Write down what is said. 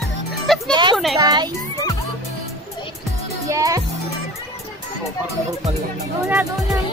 Yes, guys. Yes. Go na, go na.